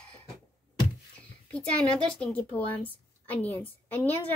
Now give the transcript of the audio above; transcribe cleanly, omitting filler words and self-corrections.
Pizza and other stinky poems. Onions. Onions.